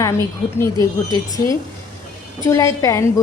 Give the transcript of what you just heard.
আমি ঘুটনি দিয়ে ঘুটেছি। চুলায় প্যান।